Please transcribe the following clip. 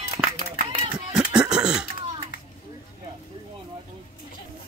Yeah, 3-1, right, Blue?